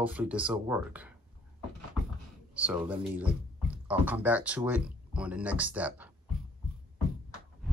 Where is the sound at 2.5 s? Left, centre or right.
Centre.